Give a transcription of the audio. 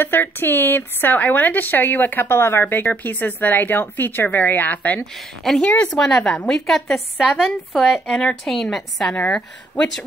The 13th. So I wanted to show you a couple of our bigger pieces that I don't feature very often. And here's one of them. We've got the 7-foot entertainment center, which